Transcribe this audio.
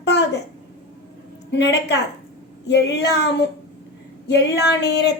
தப்பாக நடக்காது. எல்லாமும் எல்லா நேர.